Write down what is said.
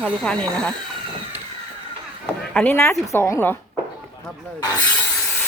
ค่ะลูกค้านี่นะคะ อันนี้หน้า12เหรอ ครับน่าจะ